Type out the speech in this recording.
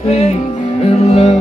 And love.